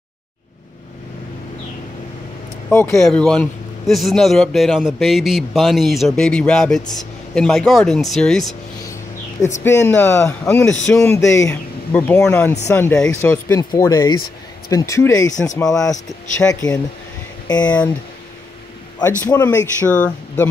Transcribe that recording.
Okay, everyone, this is another update on the baby bunnies or baby rabbits in my garden series. It's been, I'm going to assume they were born on Sunday, so it's been 4 days. It's been 2 days since my last check-in, and I just want to make sure the